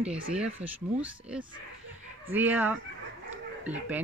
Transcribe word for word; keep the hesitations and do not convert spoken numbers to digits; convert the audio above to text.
Der sehr verschmust ist, sehr lebendig.